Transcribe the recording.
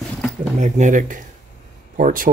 Got a magnetic parts holder.